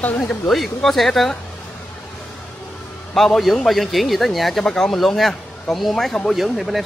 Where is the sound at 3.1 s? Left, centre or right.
Centre.